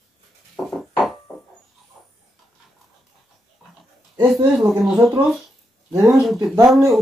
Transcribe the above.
Esto es lo que nosotros debemos darle.